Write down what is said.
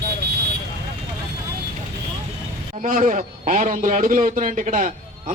సుమారు 600 అడుగులు అవుతున్నాయండి ఇక్కడ.